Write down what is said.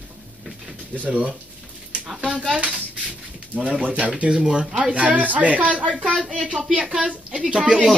Yes, I go. Have fun, cuz. No, that boy, everything's more. Alright, sir. Alright, cuz. Alright, cuz. Hey, chop it, cuz. If you chop it,